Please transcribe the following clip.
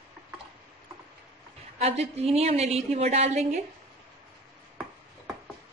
अब जो चीनी हमने ली थी वो डाल देंगे।